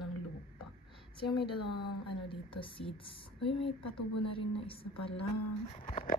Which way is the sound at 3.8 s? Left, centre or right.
Left.